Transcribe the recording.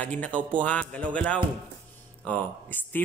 Laging nakaupo ha, galaw-galaw. Oh, stiff.